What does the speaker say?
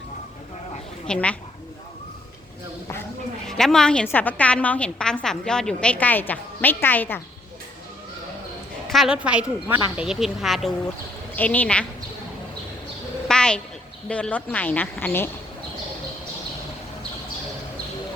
เห็นไหม แล้วมองเห็นสรรพการมองเห็นปางสามยอดอยู่ใกล้ๆจ้ะไม่ไกลจ้ะ ค่ารถไฟถูกมากเดี๋ยวยายพินพาดูไอ้นี่นะ ป้ายเดินรถใหม่นะอันนี้